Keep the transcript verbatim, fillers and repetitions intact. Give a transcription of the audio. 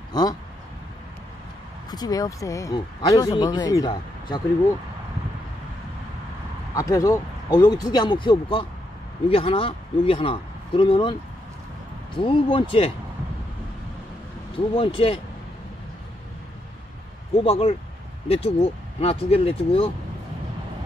어? 굳이 왜 없애? 어, 아열선이 있습니다. 자, 그리고 앞에서 어, 여기 두 개 한번 키워볼까? 여기 하나, 여기 하나. 그러면은 두 번째, 두 번째 호박을 내두고 하나, 두 개를 내두고요.